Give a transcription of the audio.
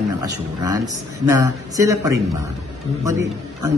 Ng assurance na sila pa rin ba? O di, ang